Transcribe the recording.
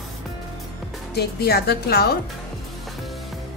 Take the other cloud.